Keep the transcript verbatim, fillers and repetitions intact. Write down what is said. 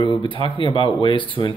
We will be talking about ways to